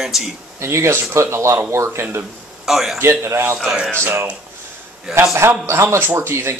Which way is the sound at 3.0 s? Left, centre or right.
Right.